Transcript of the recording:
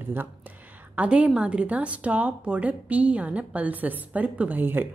தான். அதே மாதிரி தான் ஸ்டாப்போட பீயான பல்சஸ், பருப்பு வகைகள்.